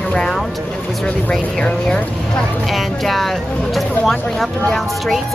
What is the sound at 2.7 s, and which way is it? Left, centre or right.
Speech, centre.